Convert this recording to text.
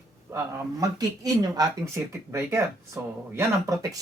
Mag-kick in yung ating circuit breaker. So, yan ang protection.